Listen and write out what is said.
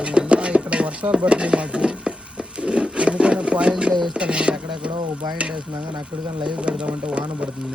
ఇక్కడ వర్షాలు పడుతున్నాయి మాకు, అందుకని పాయింట్లో వేస్తాను. ఎక్కడెక్కడో ఒక పాయింట్ వేస్తున్నాం, కానీ అక్కడికైనా లైవ్ పెడదామంటే వాన పడుతుంది.